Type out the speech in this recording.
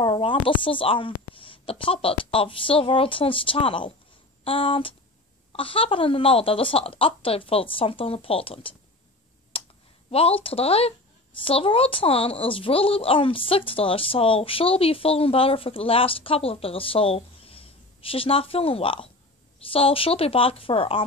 Everyone, this is the puppet of Silverton's channel, and I happen to know that this is an update for something important. Well, today, Silverton is really sick today, so she'll be feeling better for the last couple of days, so she's not feeling well. So she'll be back for